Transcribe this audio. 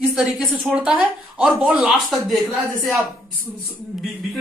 इस तरीके से छोड़ता है और बॉल लास्ट तक देख रहा है, जैसे आप विकेट।